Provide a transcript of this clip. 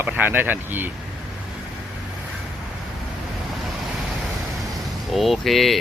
ประทานได้ทันที โอเค